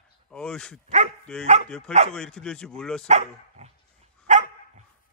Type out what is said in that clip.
어휴, 내 팔자가 이렇게 될지 몰랐어요.